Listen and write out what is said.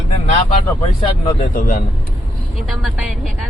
ના પાડતો, પૈસા જ ન દેતો વ્યાને. એ તમારા પાસે.